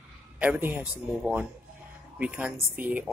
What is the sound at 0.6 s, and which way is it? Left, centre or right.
Speech, right.